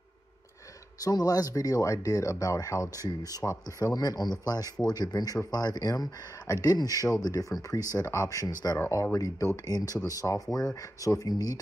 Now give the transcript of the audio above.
So in the last video I did about how to swap the filament on the Flashforge Adventure 5M, I didn't show the different preset options that are already built into the software. So if you need